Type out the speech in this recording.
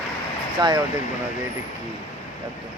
চাইও দেখবো না যে এটা কি এত।